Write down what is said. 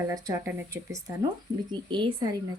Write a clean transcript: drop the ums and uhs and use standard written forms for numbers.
Colour chart అనేది చూపిస్తాను. మీకు ఏ శారీ.